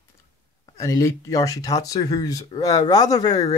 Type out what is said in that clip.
An Elite Yoshitatsu, who's rather very